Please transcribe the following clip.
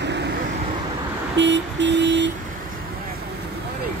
Morning.